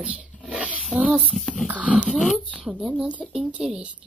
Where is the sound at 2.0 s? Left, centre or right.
Centre.